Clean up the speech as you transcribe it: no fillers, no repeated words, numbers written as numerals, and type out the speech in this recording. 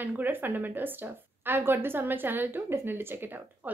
And good at fundamental stuff. I've got this on my channel too, definitely check it out.